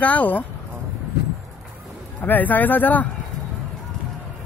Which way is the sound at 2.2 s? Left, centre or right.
Left.